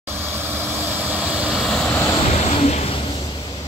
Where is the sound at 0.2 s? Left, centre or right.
Right.